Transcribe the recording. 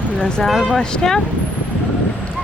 Les Halles właśnie.